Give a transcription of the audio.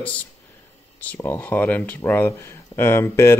Well, hot end rather, bed.